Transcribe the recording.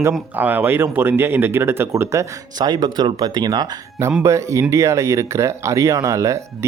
வைரம் பொருந்திய இந்த கிரீடத்தை கொடுத்த சாய் பக்தர்கள் பார்த்தீங்கன்னா நம்ம இந்தியாவில் இருக்கிற ஹரியானாவில்.